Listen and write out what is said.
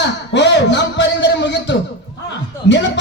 ಓ, ನಮ್ ಪರಿಂದರೆ ಮುಗೀತು. ನಿನ್ನ.